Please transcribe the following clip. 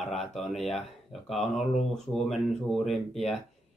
Maratonia, joka on ollut Suomen suurimpia.